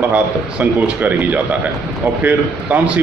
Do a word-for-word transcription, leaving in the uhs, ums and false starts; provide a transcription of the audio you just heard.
हाथ संकोच कर ही जाता है। और फिर तामसी।